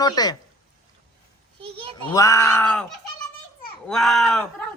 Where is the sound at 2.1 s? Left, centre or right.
Centre.